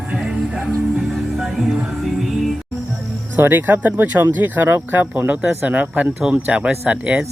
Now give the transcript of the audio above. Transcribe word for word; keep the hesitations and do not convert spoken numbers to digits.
สวัสดีครับท่านผู้ชมที่เคารพครับ ผมดรสนรักษ์พันธุมจากบริษัท